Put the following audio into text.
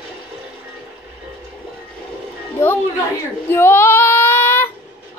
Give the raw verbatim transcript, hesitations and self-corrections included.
Nope. Oh, not here. No.